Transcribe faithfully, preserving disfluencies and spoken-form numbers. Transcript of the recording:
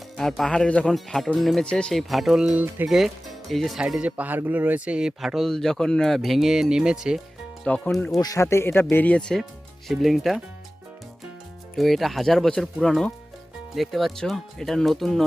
আর পাহাড়ের যখন ফাটল নেমেছে, সেই ফাটল থেকে এই যে সাইডে যে পাহাড়গুলো রয়েছে, এই ফাটল যখন ভেঙে নেমেছে তখন ওর সাথে এটা বেরিয়েছে শিবলিঙ্গটা। তো এটা হাজার বছর পুরানো, দেখতে পাচ্ছ, এটা নতুন নয়।